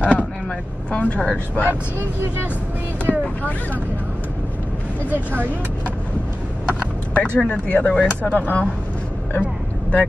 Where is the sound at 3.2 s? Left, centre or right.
Left.